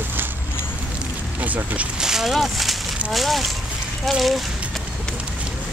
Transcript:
Hozzá Hallasz? Hallasz? Hello!